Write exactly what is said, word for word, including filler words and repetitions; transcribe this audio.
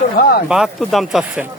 বাহাত্তর দাম চাচ্ছেন।